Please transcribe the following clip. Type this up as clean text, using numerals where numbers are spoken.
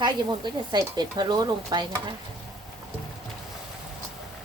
ยายมนก็จะใส่เป็ดพะโล้ลงไปนะคะ